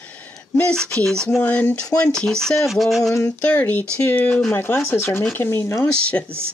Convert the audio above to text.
Miss P's 1, 27, 32. My glasses are making me nauseous.